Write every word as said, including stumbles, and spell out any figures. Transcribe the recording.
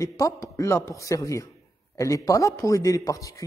N'est pas là pour servir. Elle n'est pas là pour aider les particuliers.